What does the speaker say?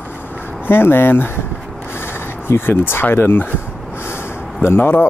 And then you can tighten the nut up.